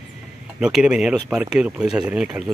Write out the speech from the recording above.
No quiere venir a los parques, lo puedes hacer en el Carlos.